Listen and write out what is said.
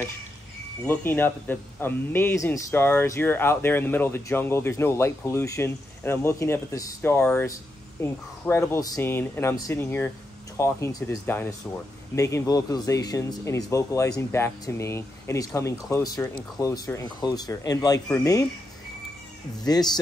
Looking up at the amazing stars. You're out there in the middle of the jungle. There's no light pollution. And I'm looking up at the stars. Incredible scene. And I'm sitting here talking to this dinosaur, making vocalizations, and he's vocalizing back to me, and he's coming closer and closer and closer. And like for me, this